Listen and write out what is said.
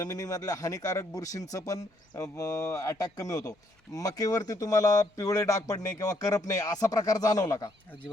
जमिनीमधल्या हानिकारक बुरशींचं पण अटॅक कमी होतो. मकेवरती तुम्हाला पिवळे डाग पडणे किंवा करपणे असा प्रकार जाणवला का? अजिबात.